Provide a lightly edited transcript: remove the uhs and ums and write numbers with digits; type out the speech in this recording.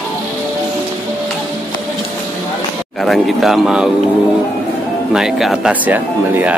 Sekarang kita mau naik ke atas ya, melihat.